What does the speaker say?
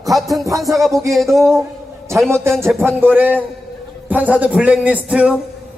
같은 판사가 보기에도 잘못된 재판거래, 판사들 블랙리스트,